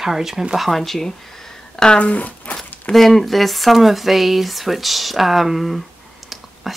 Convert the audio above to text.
Encouragement behind you. Then there's some of these which I